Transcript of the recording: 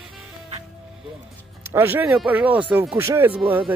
А Женя, пожалуйста, вкушает с благодарностью.